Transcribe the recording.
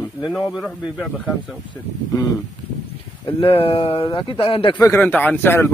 لأن هو بيروح بيبيع ب5 وب6. أكيد عندك فكرة انت عن سعر.